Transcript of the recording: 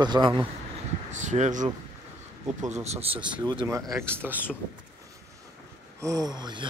Hranu, svježu, upoznao sam se s ljudima, ekstra su. Oh, je.